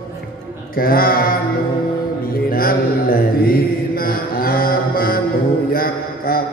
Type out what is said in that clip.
Kanu minal ladzina amanu.